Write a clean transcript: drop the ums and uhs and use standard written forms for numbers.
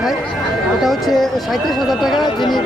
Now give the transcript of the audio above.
এটা হচ্ছে 37,000 টাকা যিনি।